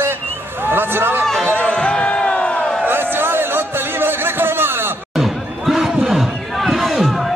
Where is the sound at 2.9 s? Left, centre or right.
Right.